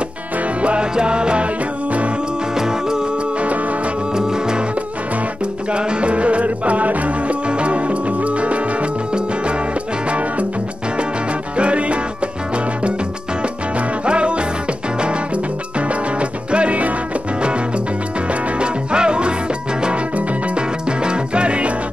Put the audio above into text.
Wajah layu kan berpadu. Kering, haus, kering, haus, kering.